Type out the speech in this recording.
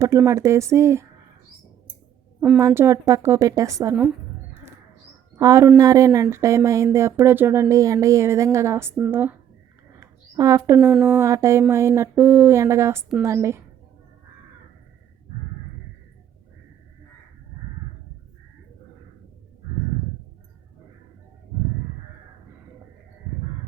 దుప్పట్లు మడతేసి మంచం అటు పక్క పెట్టేస్తాను. 6:30 టైం అయింది. అప్పుడే చూడండి ఎండ ఏ విధంగా కాస్తుందో. ఆఫ్టర్నూను ఆ టైం అయినట్టు ఎండ కాస్తుందండి.